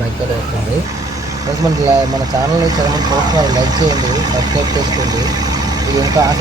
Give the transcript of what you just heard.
Mic అయితే వస్తుంది. Friends, మన ఛానల్ని చాలా మంది చూస్తున్నారు, లైక్ చేయండి, సబ్స్క్రైబ్ చేసుకోండి. ఇది ఇంకా.